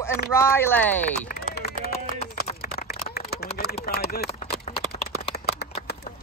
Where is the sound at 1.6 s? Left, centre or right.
Left.